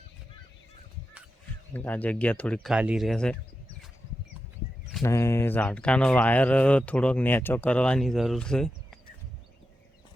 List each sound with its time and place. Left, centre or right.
1.7 s speech: centre
5.0 s speech: centre